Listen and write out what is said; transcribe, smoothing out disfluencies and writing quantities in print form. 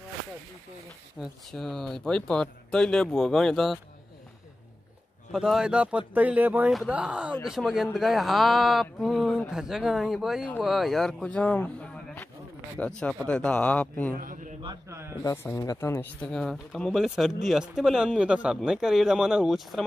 اچھا، بھائی پتہ لیب بوگا ادا۔ پدا ادا پتہ لیبائیں، پدا ادا شما گندگا آپ ایں، تچگا ایں بھائی، واہ یار کجام۔ اچھا، پدا ادا آپ ایں۔ ادا سنگتاں نشتگاں۔ کمو بلے سردی ہستے، بلے انو ادا سرد نہ کرے، اے زمانہ روچ سرا۔